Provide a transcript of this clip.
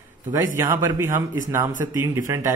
तो गाइस यहाँ पर भी हम इस नाम से तीन डिफरेंट टाइप।